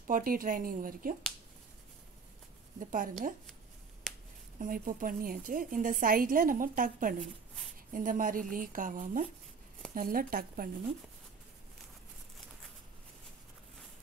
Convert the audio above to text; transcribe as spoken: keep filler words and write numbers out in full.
பாட்டி ட்ரைனிங் வரைக்கும். இது பாருங்கள், நம்ம இப்போ பண்ணியாச்சு. இந்த சைடில் நம்ம டக் பண்ணணும். இந்த மாதிரி லீக் ஆகாமல் நல்லா டக் பண்ணணும்.